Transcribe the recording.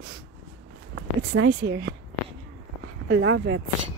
It's nice here. I love it.